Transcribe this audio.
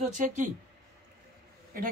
হচ্ছে কি? এটা।